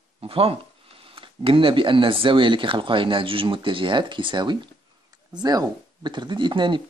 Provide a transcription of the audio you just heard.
مفهوم؟ قلنا بأن الزاوية اللي كيخلقوها لنا جوج متجهات كيساوي zéro بترديد 2.